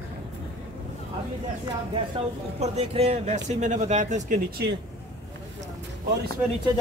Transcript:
अब ये जैसे आप गेस्ट हाउस ऊपर देख रहे हैं, वैसे ही मैंने बताया था इसके नीचे है और इसमें नीचे।